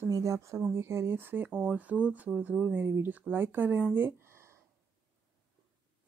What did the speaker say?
उम्मीद है आप सब होंगे खैरियत से और ज़रूर ज़रूर ज़रूर मेरी वीडियोस को लाइक कर रहे होंगे।